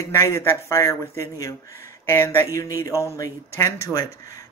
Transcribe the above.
Ignited that fire within you, and that you need only tend to it.